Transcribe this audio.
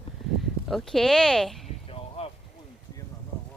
โอเค.